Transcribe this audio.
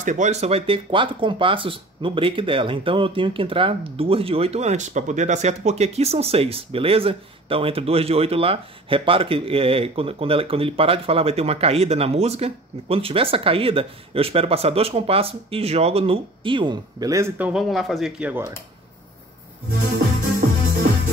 Masterboard só vai ter 4 compassos no break dela, então eu tenho que entrar 2 de 8 antes para poder dar certo, porque aqui são 6, beleza? Então entro 2 de 8 lá, repara que quando ele parar de falar vai ter uma caída na música. Quando tiver essa caída, eu espero passar 2 compassos e jogo no I1, beleza? Então vamos lá fazer aqui agora.